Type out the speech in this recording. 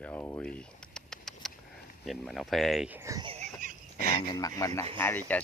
Rồi nhìn mà nó phê. Các bạn nhìn mặt mình nè, hai ly trà.